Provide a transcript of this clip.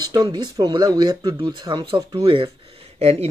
Based on this formula we have to do sums of 2f, and in